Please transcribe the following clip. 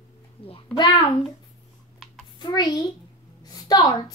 Yeah. Round 3 starts.